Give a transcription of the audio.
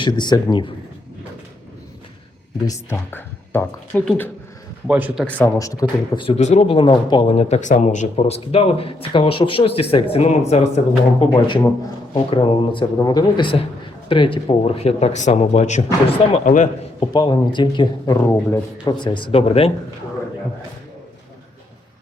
60 днів. Десь так. Так. Ну тут бачу так само штукатурка всюди зроблена, опалення так само вже порозкидали. Цікаво, що в шостій секції, ну ми зараз це з вами побачимо, окремо на це будемо дивитися. Третій поверх я так само бачу те ж саме, але опалення тільки роблять в процесі. Добрий день.